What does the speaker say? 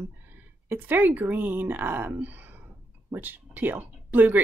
It's very green, which teal, blue-green.